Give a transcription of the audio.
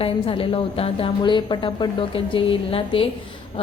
Time झालेला होता, त्यामुळे पटापट डोक्यात जे येईल ना ते.